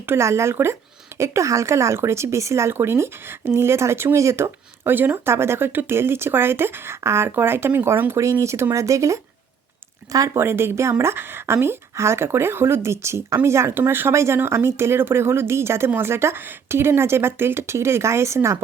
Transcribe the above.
একটু লাল লাল করে, একটু হালকা লাল করেছি, বেশি লাল করিনি, নিলে তাহলে চুঙে যেত, ওই জন্য। তারপর দেখো একটু তেল দিচ্ছি কড়াইতে, আর কড়াইটা আমি গরম করিয়ে নিয়েছি, তোমরা দেখলে। তারপরে দেখবে আমি হালকা করে হলুদ দিচ্ছি। তোমরা সবাই জানো আমি তেলের ওপরে হলুদ দিই যাতে মশলাটা ঠিকরে না যায় বা তেলটা ঠিকরে গায়ে এসে না।